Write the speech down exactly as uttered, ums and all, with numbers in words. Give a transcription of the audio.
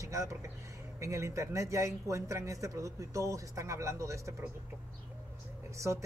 Chingada, porque en el internet ya encuentran este producto y todos están hablando de este producto. El Zote.